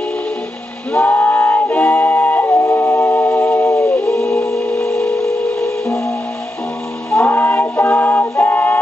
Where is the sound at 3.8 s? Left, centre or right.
Centre.